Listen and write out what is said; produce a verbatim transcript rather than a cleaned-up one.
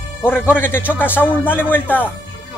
Corre, corre, que te choca, Saúl, dale vuelta.